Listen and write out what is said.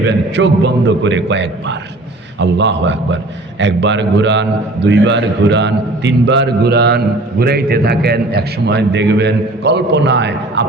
চোখ বন্ধ করে কয়েকবার। আল্লাহু আকবার। একবার ঘুরান, দুইবার ঘুরান, তিনবার ঘুরান, ঘুরাইতে থাকেন। এক সময় দেখবেন কল্পনায়।